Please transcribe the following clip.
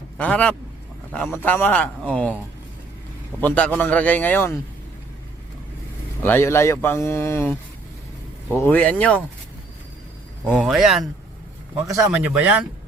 Sa harap. Tama-tama. Oh. Pupunta ako ng Ragay ngayon. Layo-layo pang uuwian nyo. Oh, ayan. Mga kasama nyo ba yan?